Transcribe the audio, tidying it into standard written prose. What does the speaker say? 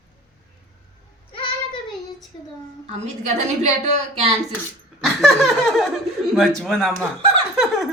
నాన్నకు వేయొచ్చు కదా. అమ్మ, ఇది కదా నీ ప్లేట్, క్యాన్సిల్. మర్చిపోయింది అమ్మ.